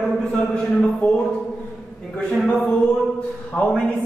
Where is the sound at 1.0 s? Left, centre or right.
Centre.